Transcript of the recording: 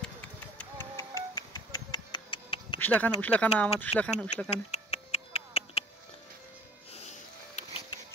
Ushla qani, ushla qani, Ahmad, ushla qani, ushla qani.